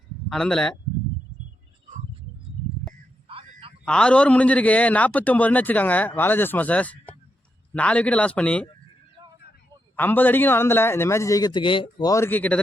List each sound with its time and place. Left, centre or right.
0.3 s speech: centre
3.2 s a sound: right
3.8 s a man's voice: centre
9.9 s a man's voice: centre